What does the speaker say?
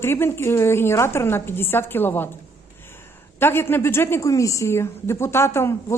Потрібен генератор на 50 кВт. Так як на бюджетній комісії депутатом.